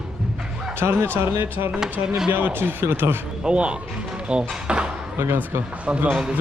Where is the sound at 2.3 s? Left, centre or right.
Right.